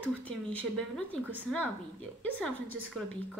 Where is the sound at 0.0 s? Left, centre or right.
Centre.